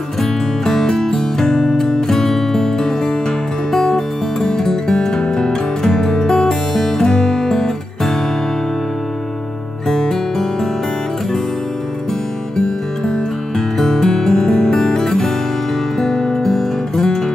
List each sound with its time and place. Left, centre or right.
0.2 s music: centre
9.8 s music: centre
12.5 s music: centre